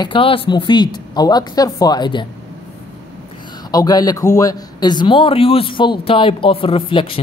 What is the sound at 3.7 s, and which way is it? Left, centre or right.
A man's voice, centre.